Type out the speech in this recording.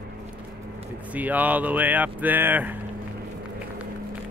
You can see all the way up there.